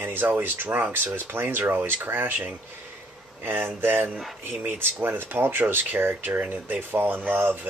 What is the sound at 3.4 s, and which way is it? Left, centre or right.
Speech, right.